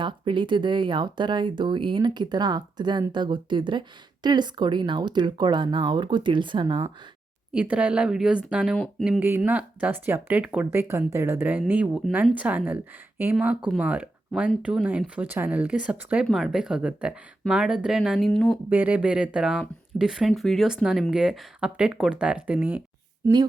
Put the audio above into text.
ಯಾಕೆ ಬೆಳೀತಿದೆ, ಯಾವ ಥರ ಇದು, ಏನಕ್ಕೆ ಈ ಥರ ಆಗ್ತಿದೆ ಅಂತ ಗೊತ್ತಿದ್ದರೆ ತಿಳಿಸ್ಕೊಡಿ, ನಾವು ತಿಳ್ಕೊಳ್ಳೋಣ, ಅವ್ರಿಗೂ ತಿಳಿಸೋಣ. ಈ ಥರ ಎಲ್ಲ ವೀಡಿಯೋಸ್ ನಾನು ನಿಮಗೆ ಇನ್ನೂ ಜಾಸ್ತಿ ಅಪ್ಡೇಟ್ ಕೊಡಬೇಕಂತ ಹೇಳಿದ್ರೆ ನೀವು ನನ್ನ ಚಾನಲ್ ಹೇಮಾ ಕುಮಾರ್ 1294 ಚಾನಲ್ಗೆ ಸಬ್ಸ್ಕ್ರೈಬ್ ಮಾಡಬೇಕಾಗತ್ತೆ. ಮಾಡಿದ್ರೆ ನಾನಿನ್ನೂ ಬೇರೆ ಬೇರೆ ಥರ ಡಿಫ್ರೆಂಟ್ ವೀಡಿಯೋಸ್ನ ನಿಮಗೆ ಅಪ್ಡೇಟ್ ಕೊಡ್ತಾ ಇರ್ತೀನಿ. ನೀವು.